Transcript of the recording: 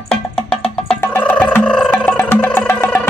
(no speech)